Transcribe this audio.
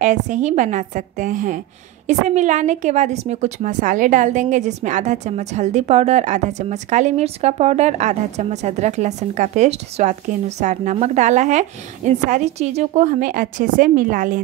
ऐसे ही बना सकते हैं। इसे मिलाने के बाद इसमें कुछ मसाले डाल देंगे, जिसमें आधा चम्मच हल्दी पाउडर, आधा चम्मच काली मिर्च का पाउडर, आधा चम्मच अदरक लहसुन का पेस्ट, स्वाद के अनुसार नमक डाला है। इन सारी चीज़ों को हमें अच्छे से मिला लेना।